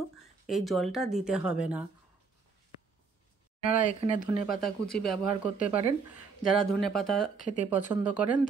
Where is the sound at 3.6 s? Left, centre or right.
Left.